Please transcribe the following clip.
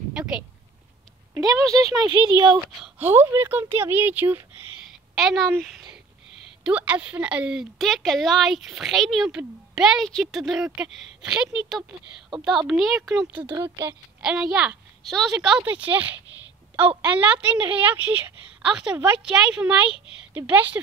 Oké. Dit was dus mijn video. Hopelijk komt die op YouTube. En dan doe even een dikke like. Vergeet niet op het belletje te drukken. Vergeet niet op de abonneerknop te drukken. En dan ja, zoals ik altijd zeg. Oh, en laat in de reacties achter wat jij van mij de beste